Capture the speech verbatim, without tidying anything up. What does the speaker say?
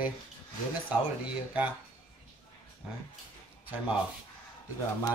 Dưới mét sáu là đi cao. Đấy, size M, tức là.